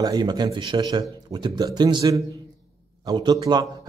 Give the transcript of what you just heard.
اي مكان في الشاشة وتبدأ تنزل أو تطلع.